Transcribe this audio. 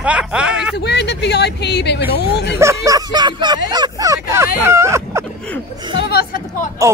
Sorry, so we're in the VIP bit with all the YouTubers, okay? Some of us had the part. Oh.